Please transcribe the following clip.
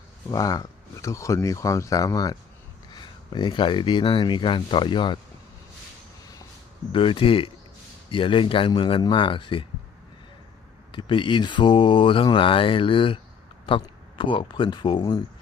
ว่าทุกคนมีความสามารถ บรรยากาศดีๆน่าจะมีการต่อยอด โดยที่อย่าเล่นการเมืองกันมากสิ ที่เป็นอินฟูทั้งหลายหรือพรรคพวกเพื่อนฝูง